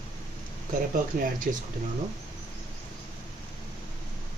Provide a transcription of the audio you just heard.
కరివేపాకుని యాడ్ చేసుకుంటున్నాను.